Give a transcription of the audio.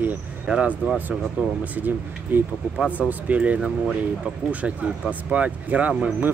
Раз-два, все готово. Мы сидим и покупаться успели на море, и покушать, и поспать. Граммы мы.